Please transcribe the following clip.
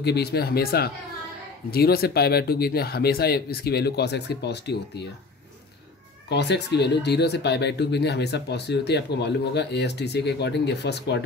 के बीच में हमेशा 0 से pi by 2 के बीच में हमेशा इसकी value cos x की पॉजिटिव होती है। कॉस एक्स की वैल्यू 0 से pi by 2 के बीच में हमेशा पॉजिटिव होती है, आपको मालूम होगा ASTC के अकॉर्डिंग ये फर्स्ट क्वाड्रेंट।